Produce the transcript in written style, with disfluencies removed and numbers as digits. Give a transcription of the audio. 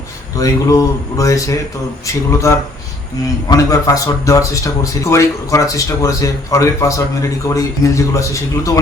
তো এইগুলো রয়েছে। তো সেগুলো তার অনেকবার পাসওয়ার্ড দেওয়ার চেষ্টা করেছে, রিকভারি করার চেষ্টা করেছে, ফরগেট পাসওয়ার্ড মেরে রিকভারি ইমেল যেগুলো আছে সেগুলো তো।